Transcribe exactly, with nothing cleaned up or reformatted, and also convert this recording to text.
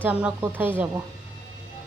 যে আমরা কোথায় যাব।